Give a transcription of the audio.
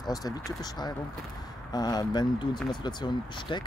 Aus der Videobeschreibung. Wenn du in so einer Situation steckst,